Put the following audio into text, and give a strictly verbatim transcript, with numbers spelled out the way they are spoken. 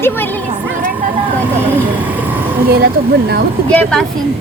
गेला तो बनाव. घे पासिंग.